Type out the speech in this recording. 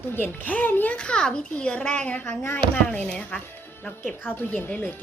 ตู้เย็นแค่นี้ค่ะ วิธีแรกนะคะ ง่ายมากเลยนะคะ เราเก็บเข้าตู้เย็นได้เลย